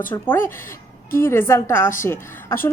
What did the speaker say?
বছর পরে কি রেজাল্টটা আসে। আসলে।